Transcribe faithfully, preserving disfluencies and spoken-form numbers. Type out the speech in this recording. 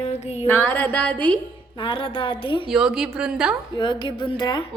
ನಾರದಾದಿ. ನಾರದಾದಿ. Yogi Brinda. Yogi Brinda.